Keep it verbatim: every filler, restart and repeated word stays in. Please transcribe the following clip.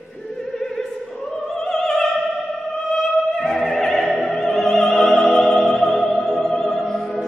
(no speech)